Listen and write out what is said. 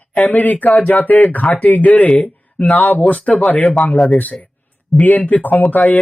America যাতে ঘাঁটি গেড়ে না বসতে পারে বাংলাদেশে। বিএনপি ক্ষমতায়।